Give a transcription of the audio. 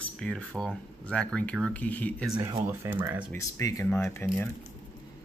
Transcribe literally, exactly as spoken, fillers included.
Beautiful. Zack Greinke rookie. He is a Hall of Famer as we speak, in my opinion.